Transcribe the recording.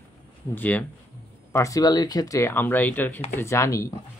যে পার্সিভালের ক্ষেত্রে আমরা এটার ক্ষেত্রে জানি।